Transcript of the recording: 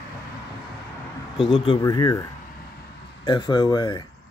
But look over here. FOA.